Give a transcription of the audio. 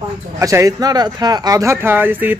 अच्छा, इतना था, आधा था, जैसे।